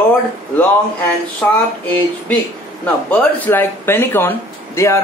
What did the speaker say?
Broad, long and sharp edge beak. Now birds like pelican, they are